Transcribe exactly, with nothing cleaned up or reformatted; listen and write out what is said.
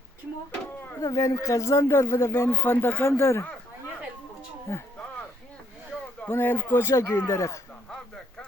Kim o? Bu da benim kazandır, bu da benim fandakandır. Manyak Elif Koç. Bunu Elif Koç'a gönderek.